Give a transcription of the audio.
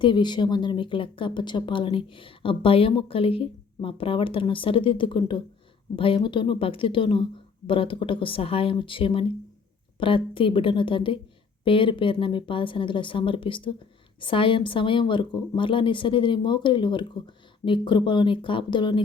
విషయమందును మీకు లెక్క అప్పచెప్పాలని భయము కలిగి మా ప్రవర్తనను సరిదిద్దుకుంటూ భయముతోనూ భక్తితోనూ బ్రతుకుటకు సహాయం చేయమని ప్రతి బిడ్డను తండ్రి పేరు పేరున మీ పాద సన్నిధిలో సమర్పిస్తూ సాయం సమయం వరకు మరలా నీ సన్నిధిని మోకరిల్లు వరకు నీ కృపలో, నీ కాపుదలో, నీ